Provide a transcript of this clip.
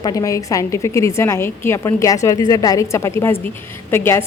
पाठीमागे एक scientific reason आहे की आपण गॅसवरती जर डायरेक्ट चपाती भाजली तर गॅस.